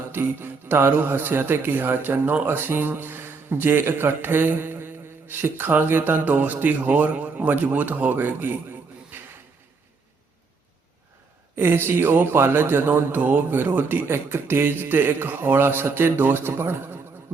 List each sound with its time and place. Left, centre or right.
0.1 s speech: right
11.5 s speech: right